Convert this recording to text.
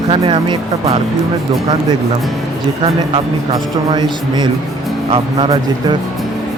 এখানে আমি একটা পারফিউমের দোকান দেখলাম, যেখানে আপনি কাস্টমাইজ স্মেল আপনারা যেটা।